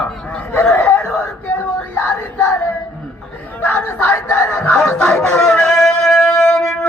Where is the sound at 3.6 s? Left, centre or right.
Left.